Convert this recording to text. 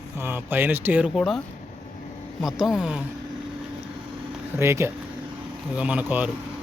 పైన స్టేర్ కూడా మొత్తం రేకే. ఇదిగో మన కారు.